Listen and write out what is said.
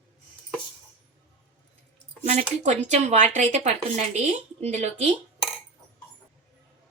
మనకి కొంచెం వాటర్ అయితే పడుతుందండి ఇందులోకి.